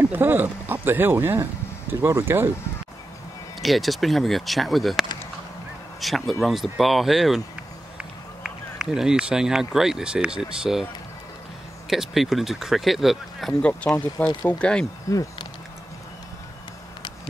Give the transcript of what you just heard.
Superb. Up the hill, yeah. Did well to go. Yeah, just been having a chat with the chap that runs the bar here, and he's saying how great this is. It's gets people into cricket that haven't got time to play a full game.